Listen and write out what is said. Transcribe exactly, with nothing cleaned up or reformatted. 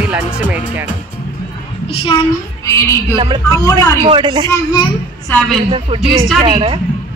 Lunch മേടിക്കാണ്. Ishani. Very good. നമ്മൾ How old are you? മോഡില് Seven. Seven. Food Do you study? കഴിക്കാണ്.